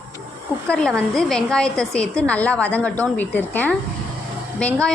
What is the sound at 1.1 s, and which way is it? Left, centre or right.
A woman's voice, centre.